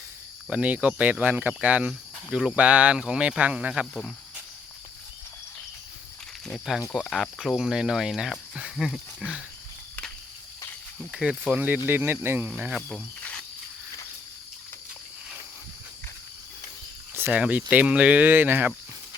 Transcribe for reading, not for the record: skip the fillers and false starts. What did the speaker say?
วันนี้ก็8 วันกับการอยู่โรงพยาบาลของแม่พังนะครับผม แม่พังก็อาบโคลงหน่อยๆนะครับ เมื่อคืนฝนลินๆนิดหนึ่งนะครับผม แสงไปเต็มเลยนะครับ